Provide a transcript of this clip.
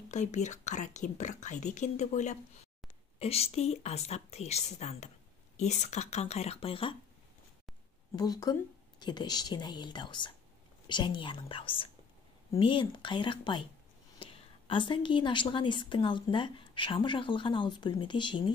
Берік қара кемпір қайда екен деп ойлап, іштей аздап тиышсыздандым. Есік қаққан Қайрақбайға: «Бұл кім?» – деді іштен әйел даусы. Жәнияның даусы. «Мен, Қайрақбай». Аздан кейін ашылған есіктің алдында шамы жағылған ауыз бөлмеде жеңіл.